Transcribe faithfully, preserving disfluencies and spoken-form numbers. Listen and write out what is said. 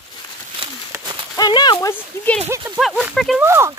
And now, boys, you get hit in the butt with a freaking log.